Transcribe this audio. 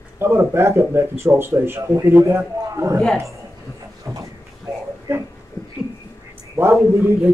How about a backup net control station? Think we need that? Yes. Why would we need